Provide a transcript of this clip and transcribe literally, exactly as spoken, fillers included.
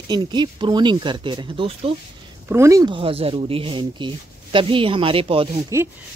इनकी प्रूनिंग करते रहें। दोस्तों प्रूनिंग बहुत ज़रूरी है इनकी, तभी हमारे पौधों की।